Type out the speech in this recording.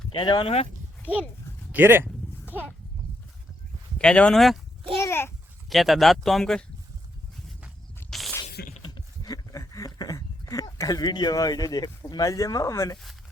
ક્યાં જવાનું હે? ઘેરે. ક્યાં જવાનું હે? ઘેરે. ક્યાં? તાર દાંત તો આમ કર. કાલ વિડીયો આવી જોજે, મારી જેમ આવો મને.